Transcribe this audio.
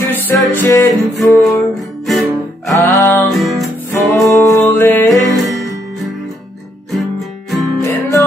You're searching for. I'm falling. And